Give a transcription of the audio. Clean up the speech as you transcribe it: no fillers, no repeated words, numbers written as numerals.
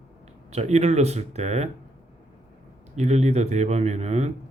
자, 1을 넣었을 때 1을 2다 대입하면은.